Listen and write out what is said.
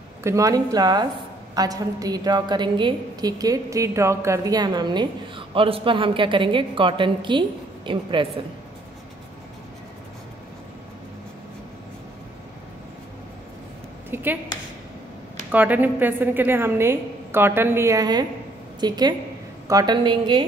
Good morning class. आज हम tree draw करेंगे, ठीक है। ट्री ड्रॉ कर दिया है मैम ने, और उस पर हम क्या करेंगे, कॉटन की इम्प्रेशन, ठीक है। कॉटन इम्प्रेशन के लिए हमने कॉटन लिया है, ठीक है। कॉटन लेंगे।